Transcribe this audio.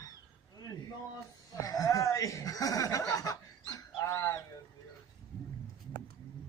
Nossa! Ai! Ai, meu Deus.